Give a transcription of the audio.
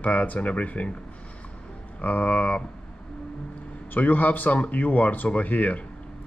Pads and everything. So you have some UARTs over here.